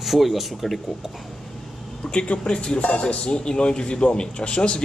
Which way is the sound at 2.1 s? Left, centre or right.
Left.